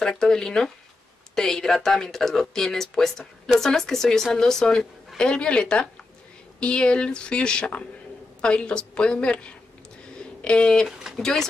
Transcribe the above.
Extracto de lino te hidrata mientras lo tienes puesto. Los tonos que estoy usando son el violeta y el fuchsia. Ahí los pueden ver. Yo hice